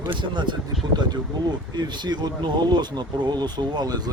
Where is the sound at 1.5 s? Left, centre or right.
Right.